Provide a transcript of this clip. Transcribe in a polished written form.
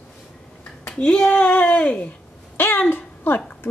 Yay! And look,